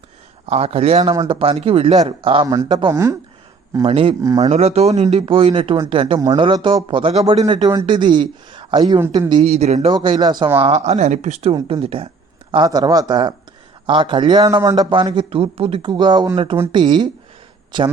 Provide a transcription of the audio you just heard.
ఆ కళ్యాణ మంటపానికి వెళ్ళారు. ఆ మంటపం మణులతో నిండిపోయినటువంటి, అంటే మణులతో పొదగబడినటువంటిది అయి ఉంటుంది. ఇది రెండవ కైలాసమా అని అనిపిస్తూ ఉంటుందిట. ఆ తర్వాత ఆ కళ్యాణ మండపానికి తూర్పు దిక్కుగా ఉన్నటువంటి